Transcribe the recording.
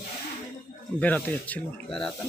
বেড়াতে যাচ্ছিল। বেড়াতে।